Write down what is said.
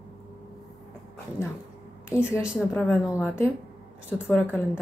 Да. И сега ще си направя едно лате. Ще отворя календар.